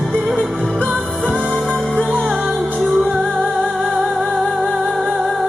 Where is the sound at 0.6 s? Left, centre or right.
Centre.